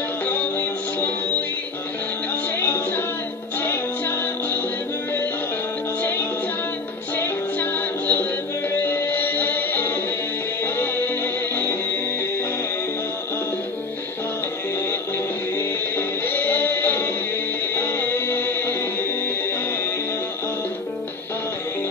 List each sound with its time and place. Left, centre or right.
0.2 s music: left
2.6 s music: left
7.2 s music: left
15.5 s music: left